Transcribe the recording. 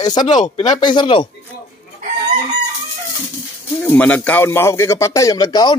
Sardo, pinaypay sardo. Managkaon mahaw kay kapatay, managkaon.